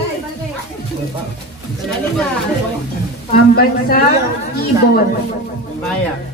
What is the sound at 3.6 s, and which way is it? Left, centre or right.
Speech, left.